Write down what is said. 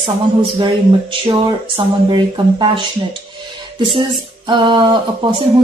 Someone who's very mature, someone very compassionate. This is a person who